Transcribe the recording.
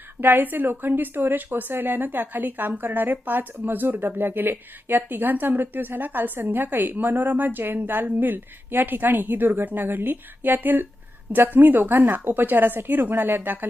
डाळीचे लोखंडी स्टोरेज कोसळल्यानं त्याखाली काम करणारे 5 मजूर दबल्या गेले. यात तिघांचा मृत्यू झाला. काल संध्याकाळी मनोरमा जैन दाल मिल या ठिकाणी ही दुर्घटना घडली. यातील जखमी दोघांना उपचारासाठी रुग्णालयात दाखल.